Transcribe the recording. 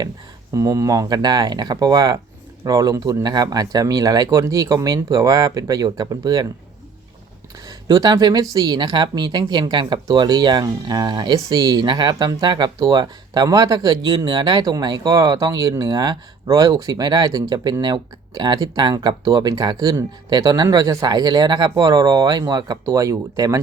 มุมมองกันได้นะครับ เพราะว่าเราลงทุนนะครับ อาจจะมีหลายๆคนที่คอมเมนต์เผื่อว่าเป็นประโยชน์กับเพื่อนๆ ดูตาม frame H4 นะครับ มีแท่งเทียนการกลับตัวหรือยังH4 นะครับตามท่ากลับตัว ถามว่าถ้าเกิดยืนเหนือได้ตรงไหนก็ต้องยืนเหนือ 160 ไม่ได้ถึงจะเป็นแนวทิศทางกลับตัวเป็นขาขึ้น แต่ตอนนั้นเราจะสายใช่แล้วนะครับ เพราะเรารอให้มัวกลับตัวอยู่ แต่มัน